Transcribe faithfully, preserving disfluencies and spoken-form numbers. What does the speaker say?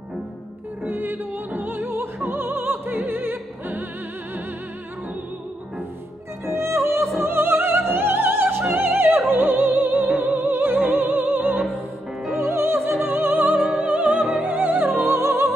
Pri Dunaju šaty perú, kde husári mašírujú.